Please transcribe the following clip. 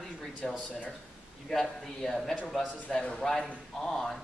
These retail centers. You got the Metro buses that are riding on.